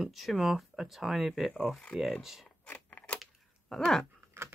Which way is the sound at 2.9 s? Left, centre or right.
Left.